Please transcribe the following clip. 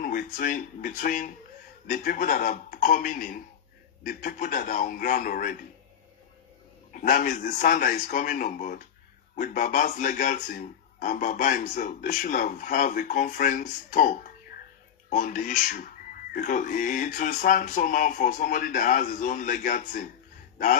Between the people that are coming in, the people that are on ground already. That means the SAN that is coming on board with Baba's legal team and Baba himself, they should have a conference talk on the issue, because it will sound somehow for somebody that has his own legal team that.